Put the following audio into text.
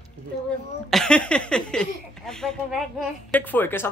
Tudo. Eu tô com vergonha. O que que foi? Que essa